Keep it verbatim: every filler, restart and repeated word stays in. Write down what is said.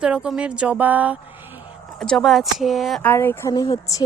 রকমের জবা জবা আছে। আর এখানে হচ্ছে।